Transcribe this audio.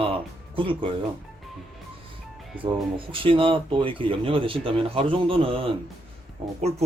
굳을 거예요. 그래서 뭐 혹시나 또 이렇게 염려가 되신다면 하루 정도는 골프